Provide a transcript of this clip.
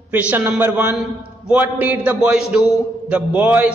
Question number 1, what did the boys do? The boys